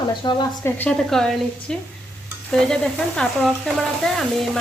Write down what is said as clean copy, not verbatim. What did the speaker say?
সব আজকে একসাথে করে নিচ্ছি। তো এই যে দেখেন, তারপর অফ ক্যামেরাতে আমি।